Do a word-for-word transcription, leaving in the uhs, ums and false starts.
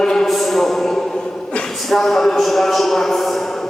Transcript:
Jego Synowi. Spraw, aby przebaczył matce.